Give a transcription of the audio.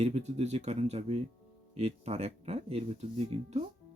এর ভেতর দিয়ে যে কারেন্ট যাবে এর তার একটা, এর ভেতর দিয়ে কিন্তু।